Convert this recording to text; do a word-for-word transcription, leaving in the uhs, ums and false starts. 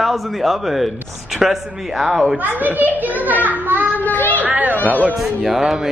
In the oven, stressing me out. Why would you do that, Mama? That looks yummy.